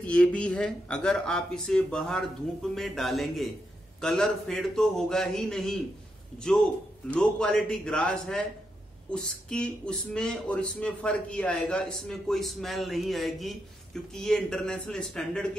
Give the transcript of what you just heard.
ये भी है, अगर आप इसे बाहर धूप में डालेंगे कलर फेड तो होगा ही नहीं। जो low quality grass है उसकी उसमें और इसमें फर्क ये आएगा, इसमें कोई स्मेल नहीं आएगी, क्योंकि ये इंटरनेशनल स्टैंडर्ड के।